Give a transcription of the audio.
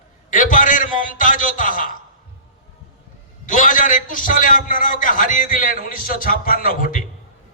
এপারের মমতাজ ও তাহা। 2021 সালে আপনারা ওকে হারিয়ে দিলেন 1956 ভোটে।